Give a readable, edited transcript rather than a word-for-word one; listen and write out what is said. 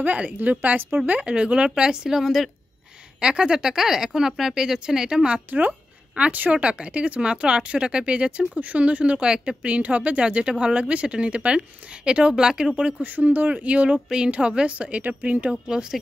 আর এগুলোর প্রাইস পড়বে, regular price ছিল আমাদের 1000 টাকা, আর এখন আপনারা পেয়ে যাচ্ছেন এটা মাত্র 800 টাকায়, ঠিক আছে? মাত্র 800 টাকায় পেয়ে যাচ্ছেন। খুব সুন্দর সুন্দর কয়েকটা প্রিন্ট হবে, যার যেটা ভালো লাগবে সেটা নিতে পারেন। এটাও ব্ল্যাকের উপরে খুব সুন্দর ইয়েলো প্রিন্ট হবে। সো এটা প্রিন্টটাও ক্লোজ থেকে।